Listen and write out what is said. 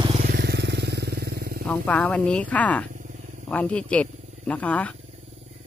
ท้องฟ้าวันนี้ค่ะ วันที่ 7นะคะ